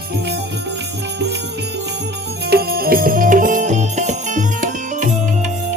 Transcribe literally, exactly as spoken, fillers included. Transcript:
(no speech)